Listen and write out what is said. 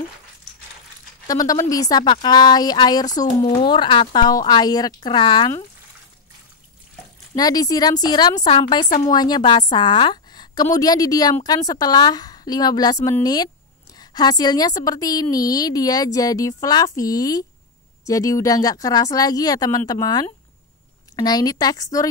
Teman-teman bisa pakai air sumur atau air keran. Nah, disiram-siram sampai semuanya basah. Kemudian didiamkan setelah 15 menit. Hasilnya seperti ini, dia jadi fluffy. Jadi udah nggak keras lagi ya teman-teman. Nah, ini tekstur.